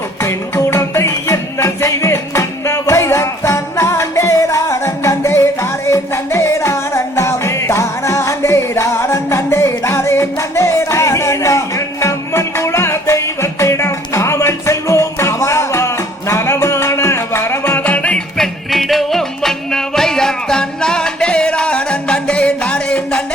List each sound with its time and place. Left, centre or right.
0.2 s music: left; by 18.4 s centre
18.7 s music: centre